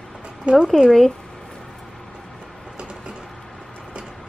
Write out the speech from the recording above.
Okay, Ray.